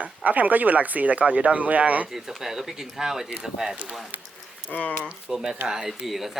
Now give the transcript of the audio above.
เอาแพมก็อยู่หลักสี่แต่ก่อนอยู่ดอนเมือง ไอทีสแควร์ก็ไปกินข้าวไอทีสแควร์ทุกวัน อืม พวกแม่ค้าไอทีก็